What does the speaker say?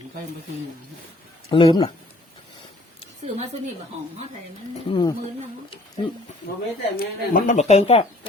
ลืมน่ะ ซื้อมาซุนี่บ่หอมเฮาไทยมัน มื้อนึง บ่แม่นแต่แม่ มันบ่เกินก็